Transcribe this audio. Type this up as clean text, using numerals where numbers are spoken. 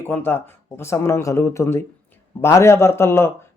కొంత ఉపశమనం కలుగుతుంది. భార్యాభర్తల్లో